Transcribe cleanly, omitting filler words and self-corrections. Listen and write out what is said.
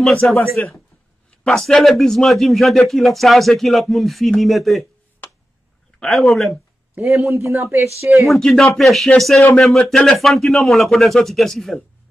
Sa pastè. Pastè legliz mwen di m jan de kilòt sa yo se kilòt moun fini mete. Pa gen pwoblèm. E moun ki nan peche. Moun ki nan peche, se yo menm, telefòn ki nan men w lan kote l soti, kiyès ki fè l?